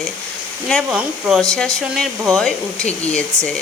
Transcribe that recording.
এবং প্রশাসনের ভয় উঠে গিয়েছে।